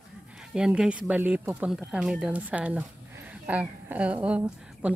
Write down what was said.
Yan guys, bali pupunta kami doon sa ano. Oo.